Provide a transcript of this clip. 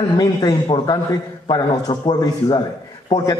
Realmente importante para nuestros pueblos y ciudades. Porque